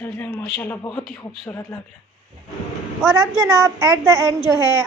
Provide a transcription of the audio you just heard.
माशाल्लाह बहुत ही खूबसूरत लग रहा है। और अब जनाब eight the end जो है।